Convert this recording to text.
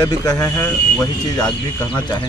भी कहे हैं वही चीज़ आज भी कहना चाहेंगे।